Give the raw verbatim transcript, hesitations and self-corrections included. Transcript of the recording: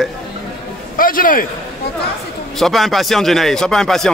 Hey, Jenae. Sois pas impatient, Jenae. Sois pas impatient.